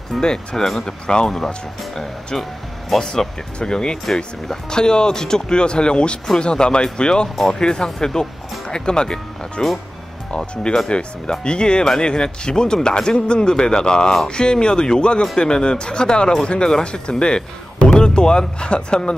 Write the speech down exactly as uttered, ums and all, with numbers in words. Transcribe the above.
근데 차량은 브라운으로 아주, 예, 아주 멋스럽게 적용이 되어 있습니다. 타이어 뒤쪽도요, 전량 오십 퍼센트 이상 남아있고요. 어, 휠 상태도 깔끔하게 아주 어, 준비가 되어 있습니다. 이게 만약에 그냥 기본 좀 낮은 등급에다가 큐엠이어도 요 가격 되면은 착하다라고 생각을 하실 텐데, 오늘은 또한 삼만